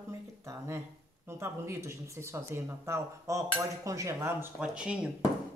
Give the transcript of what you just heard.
Como é que tá, né? Não tá bonito, gente, vocês fazerem Natal? Ó, pode congelar nos potinhos.